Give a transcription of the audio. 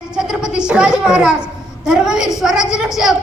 छत्रपती शिवाजी महाराज, धर्मवीर स्वराज्य रक्षक.